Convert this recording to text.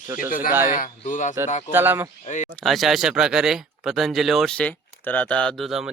छोटंसं गाव आहे. तर चला मग, अशा अशा प्रकारे पतंजली ओट्स आहे. तर आता दुधामध्ये.